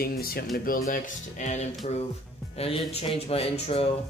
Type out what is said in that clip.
Things you want me to build next and improve. And I did change my intro.